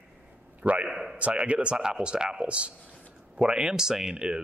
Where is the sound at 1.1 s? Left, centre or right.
Right.